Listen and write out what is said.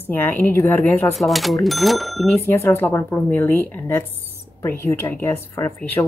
Ya, ini juga harganya 180.000. Ini isinya 180 ml and that's pretty huge, I guess, for a facial.